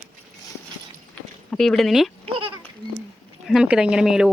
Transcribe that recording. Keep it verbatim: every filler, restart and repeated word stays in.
അപ്പോൾ ഇവിടെ നിന്ന് നമുക്കിതങ്ങനെ മേലോ.